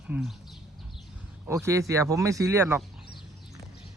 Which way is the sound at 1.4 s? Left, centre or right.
Centre.